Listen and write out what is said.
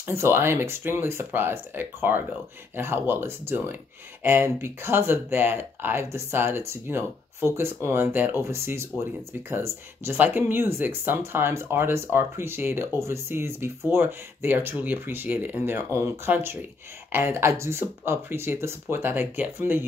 And so I am extremely surprised at Kargo and how well it's doing. And because of that, I've decided to, you know, focus on that overseas audience, because just like in music, sometimes artists are appreciated overseas before they are truly appreciated in their own country. And I do appreciate the support that I get from the